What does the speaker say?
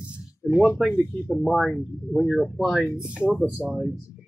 And one thing to keep in mind when you're applying herbicides